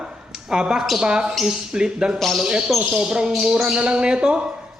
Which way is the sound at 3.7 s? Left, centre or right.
Right.